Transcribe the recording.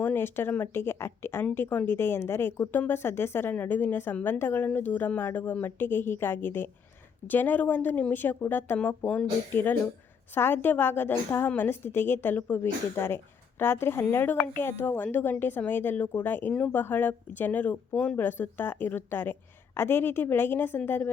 Phone ಎಷ್ಟರ ಮಟ್ಟಿಗೆ ಅಂಟಿಕೊಂಡಿದೆ ಎಂದರೆ ಕುಟುಂಬ ಸದಸ್ಯರ ನಡುವಿನ ಸಂಬಂಧಗಳನ್ನು ದೂರ ಮಾಡುವ ಮಟ್ಟಿಗೆ ಹೀಗಾಗಿದೆ. ಜನರು ಒಂದು ನಿಮಿಷ ಕೂಡ ತಮ್ಮ ಫೋನ್ ಬಿಟ್ಟಿರಲು ಸಾಧ್ಯವಾಗದಂತಹ ಮನಸ್ಥಿತಿಗೆ ತಲುಪಿಬಿಟ್ಟಿದ್ದಾರೆ. ರಾತ್ರಿ 12 ಗಂಟೆ ಅಥವಾ 1 ಗಂಟೆ ಸಮಯದಲ್ಲೂ ಕೂಡ ಇನ್ನೂ ಬಹಳ ಜನರು ಫೋನ್ ಬಳಸುತ್ತಾ ಇರುತ್ತಾರೆ. ಅದೇ ರೀತಿ ಬೆಳಗಿನ ಸಂದರ್ಭ.